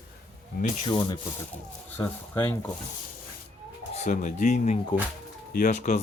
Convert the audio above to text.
Нічого не потекло. Все сухенько, все надійненько. Я ж казав.